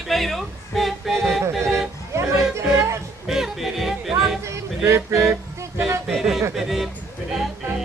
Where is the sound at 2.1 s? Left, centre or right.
Right.